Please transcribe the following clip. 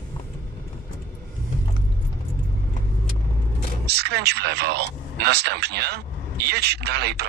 Skręć w lewo. Następnie jedź dalej prosto.